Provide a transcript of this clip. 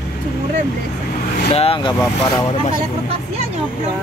Cungure blesek. Udah nggak apa-apa, rawannya masih. Kertasnya nyoblong.